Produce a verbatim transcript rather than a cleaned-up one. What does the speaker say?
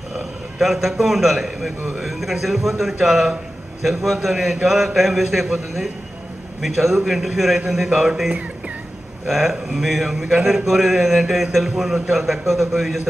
చాలా తక్కువ ఉండాలి మీకు. ఎందుకంటే సెల్ ఫోన్తో చాలా సెల్ ఫోన్తో చాలా టైం వేస్ట్ అయిపోతుంది, మీ చదువుకు ఇంటర్ఫియర్ అవుతుంది. కాబట్టి మీ మీకు అందరికీ కోరేది ఏంటంటే సెల్ ఫోన్ చాలా తక్కువ తక్కువ యూజ్ చేస్తే.